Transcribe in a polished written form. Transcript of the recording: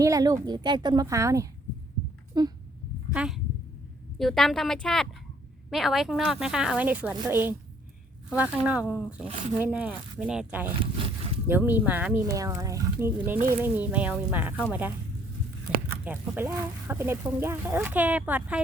นี่แหละลูกอยู่ใกล้ต้นมะพร้าวเนี่ย ไป อยู่ตามธรรมชาติ ไม่เอาไว้ข้างนอกนะคะ เอาไว้ในสวนตัวเอง เพราะว่าข้างนอกไม่แน่ใจ เดี๋ยวมีหมามีแมวอะไร นี่อยู่ในนี่ไม่มีแมวมีหมาเข้ามาได้ แอบเข้าไปแล้ว เข้าไปในพงหญ้าโอเค ปลอดภัย